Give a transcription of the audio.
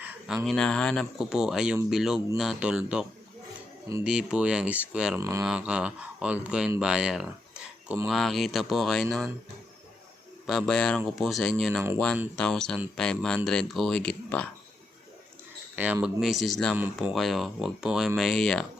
Ang hinahanap ko po ay yung bilog na tuldok. Hindi po yung square, mga ka-old coin buyer. Kung makakita po kayo nun, babayaran ko po sa inyo ng 1,500 o higit pa. Kaya mag-message lamang po kayo, huwag po kayo mahihiya.